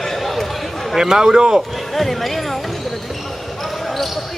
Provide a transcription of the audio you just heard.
Bien, Mauro. Dale, Mariano, vos te lo tenés. No lo cogí.